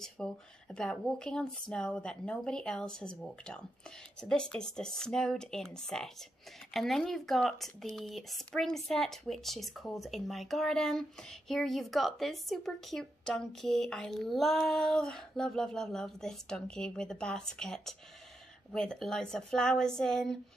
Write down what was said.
Beautiful about walking on snow that nobody else has walked on. So this is the Snowed In set. And then you've got the spring set, which is called In My Garden. Here you've got this super cute donkey. I love, love, love, love, love this donkey with a basket with loads of flowers in.